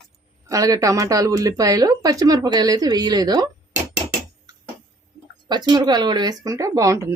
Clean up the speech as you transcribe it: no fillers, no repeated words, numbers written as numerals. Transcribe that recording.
అలాగే టమాటాలు, ఉల్లిపాయలు, పచ్చిమిరపకాయలు అయితే వేయలేదు. పచ్చిమిరపకాయలు కూడా వేసుకుంటే బాగుంటుంది.